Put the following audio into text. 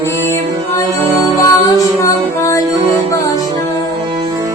ভালোবাসা ভালোবাসা।